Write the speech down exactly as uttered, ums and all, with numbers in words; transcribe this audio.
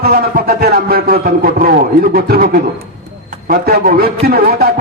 ಮತದಾನ ಪದ್ಧತಿಯನ್ನು ಅಂಬೇಡ್ಕರ್ ತಂದುಕೊಟ್ರು. ಇದು ಗೊತ್ತಿರ್ಬೇಕು. ಇದು ಪ್ರತಿಯೊಬ್ಬ ವ್ಯಕ್ತಿನೂ ಓಟ್.